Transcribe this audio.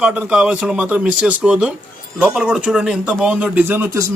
Cotton కావాల్సిన మాత్రం miss చేసుకోవద్దు. లోపల కూడా చూడండి ఎంత బాగుందో డిజైన్ వచ్చేసి.